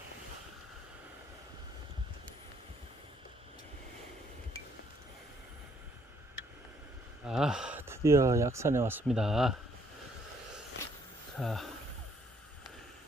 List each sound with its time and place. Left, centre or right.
7.3 s speech: centre
11.3 s speech: centre